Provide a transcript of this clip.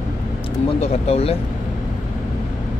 한 번 더 갔다 올래?